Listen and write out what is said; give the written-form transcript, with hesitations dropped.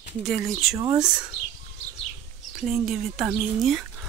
Delicios, plin de vitamine.